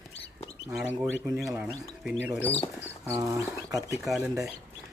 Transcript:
നാടൻ കോഴി കുഞ്ഞുങ്ങളാണ്. പിന്നീട് ഒരു കത്തിക്കാലിന്റെ.